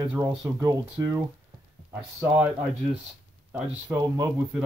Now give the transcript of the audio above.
Heads are also gold too. I saw it, I just fell in love with it.